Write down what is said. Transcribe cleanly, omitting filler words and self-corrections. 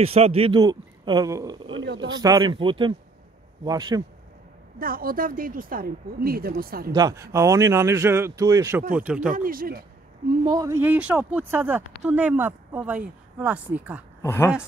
I sad idu starim putem, vašim? Da, odavde idu starim putem, mi idemo starim putem. Da, a oni naniže, tu je išao put, je li tako? Naniže je išao put sada, tu nema vlasnika. Aha.